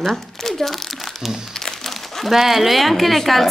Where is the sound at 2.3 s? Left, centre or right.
Centre.